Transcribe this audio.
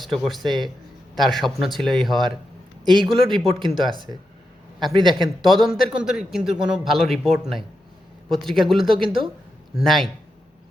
করছে, তার স্বপ্ন ছিল এই হওয়ার, এইগুলোর রিপোর্ট কিন্তু আছে। আপনি দেখেন তদন্তের কিন্তু কোনো ভালো রিপোর্ট নাই, পত্রিকাগুলোতেও কিন্তু নাই।